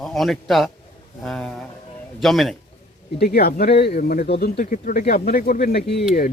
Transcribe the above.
অনেকটা জমে নাই। এটা কি আপনারা মানে তদন্ত ক্ষেত্রটা কি আপনারাই করবেন নাকি?